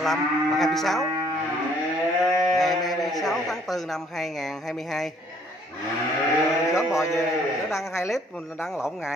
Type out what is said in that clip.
26 ngày 26 tháng 4 năm 2022. Sớm bò về nó đăng hai clip, mình đăng lộn ngày.